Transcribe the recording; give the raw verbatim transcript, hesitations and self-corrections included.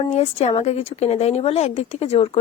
নিয়ে এসেছি, আমাকে কিছু কিনে দেয়নি বলে একদিক থেকে জোর করে।